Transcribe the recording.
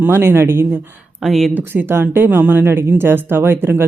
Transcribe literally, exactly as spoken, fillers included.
అమ్మ నేను అడిగింది ఎందుకు సీత అంటే, మా అమ్మ నేను అడిగింది చేస్తావా, ఇద్దరం కలిసి.